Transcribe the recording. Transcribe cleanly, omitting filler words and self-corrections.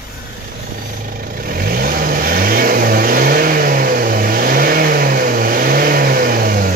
(no speech)